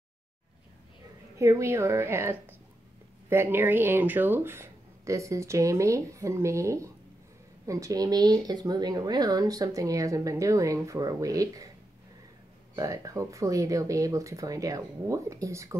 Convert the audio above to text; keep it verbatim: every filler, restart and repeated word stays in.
Here we are at Veterinary Angels. This is Jamie and me. And Jamie is moving around, something he hasn't been doing for a week. But hopefully they'll be able to find out what is going